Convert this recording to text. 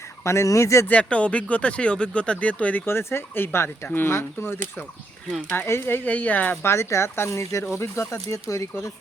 মানে নিজের যে একটা অভিজ্ঞতা, সেই অভিজ্ঞতা দিয়ে তৈরি করেছে এই বাড়িটা। মা, তুমি ওই দেখছো, এই এই এই বাড়িটা তার নিজের অভিজ্ঞতা দিয়ে তৈরি করেছে।